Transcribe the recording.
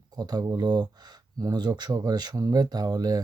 কথাগুলো মনোযোগ সহকারে শুনবে, তাহলে।